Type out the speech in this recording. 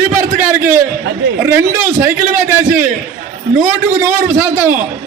భర్త గారికి రెండు సైకిల్ మీద వేసి 100కు 100%.